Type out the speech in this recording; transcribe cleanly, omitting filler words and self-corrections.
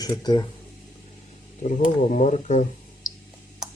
Торгова марка.